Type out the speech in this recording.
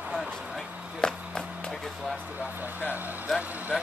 Punch, and I get blasted off like that. That.